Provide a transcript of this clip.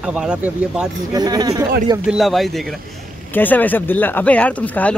हमारा पे अब ये बात निकल गई और ये अब्दुल्ला भाई देख रहा है। कैसा वैसे अब्दुल्ला? अबे यार तुम कहा।